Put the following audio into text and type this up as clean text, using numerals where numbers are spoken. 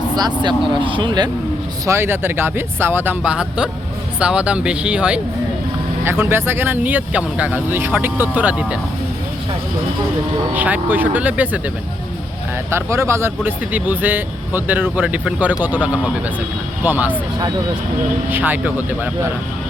চাচ্ছে আপনারা শুনলেন, 6 দাঁতের গাভী, চাওয়া দাম 72, চাওয়া দাম বেশি হয়। এখন বেচা কেনার নিয়ত কেমন কাকা, যদি সঠিক তথ্যটা দিতেন? 60-65 হলে বেচে দেবেন। তারপরে বাজার পরিস্থিতি বুঝে খদ্দের উপরে ডিপেন্ড করে কত টাকা হবে বেচা কেনা, কম আছে 60ও হতে পারে আপনারা।